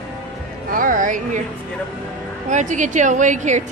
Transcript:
All right, here. We'll have to get you a wig here.